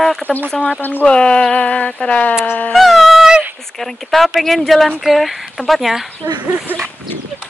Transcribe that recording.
Ketemu sama teman gue. Tada. Hai. Terus sekarang kita pengen jalan ke tempatnya.